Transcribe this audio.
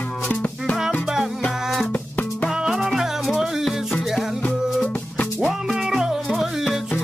Bamba ma, bawara molli suyando, wamaro molli.